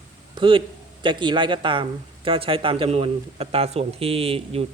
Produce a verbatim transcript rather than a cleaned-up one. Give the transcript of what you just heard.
พืชจะกี่ไร่ก็ตาม ก็ใช้ตามจำนวนอัตราส่วนที่อยู่